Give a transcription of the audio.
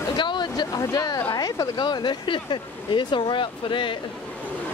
Go, I ain't finna go in there. It's a wrap for that.